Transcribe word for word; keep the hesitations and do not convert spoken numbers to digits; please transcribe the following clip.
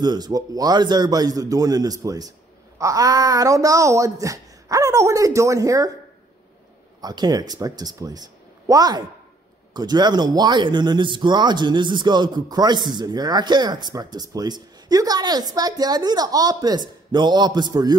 This? What, what is everybody doing in this place? I, I don't know. I, I don't know what they're doing here. I can't expect this place. Why? Because you're having a riot in this garage and there's this crisis in here. I can't expect this place. You gotta expect it. I need an office. No office for you.